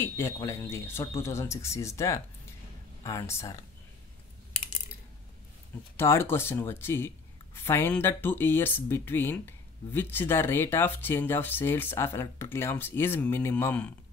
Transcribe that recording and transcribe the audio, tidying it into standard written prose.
Equal అయింది. So 2006 is the answer. Third question వచ్చి find the 2 years between which the rate of change of sales of electric lamps is minimum.